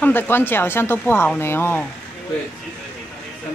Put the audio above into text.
他们的关节好像都不好呢哦。对。